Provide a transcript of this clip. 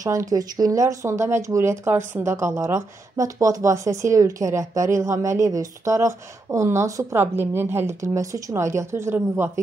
Köçkünlər sonda məcburiyyət qarşısında qalaraq mətbuat vasitəsilə ölkə rəhbəri İlham Əliyevə üz tutaraq ondan su probleminin həll edilməsi üçün aidiyyatı üzrə müvafiq.